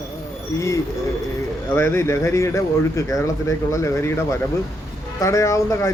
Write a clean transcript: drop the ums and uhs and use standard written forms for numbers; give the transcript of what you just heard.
ഈ അതായത് ലഹരിയുടെ ഒഴുക്ക്, കേരളത്തിലേക്കുള്ള ലഹരിയുടെ വരവ് തടയാവുന്ന കാര്യം.